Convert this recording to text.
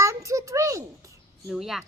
Want to drink. หนูอยาก